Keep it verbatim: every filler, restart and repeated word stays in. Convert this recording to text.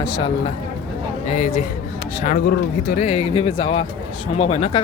মাশাআল্লাহ, এই যে ষাঁড় গরুর ভিতরে এইভাবে যাওয়া সম্ভব হয় না। কাকা।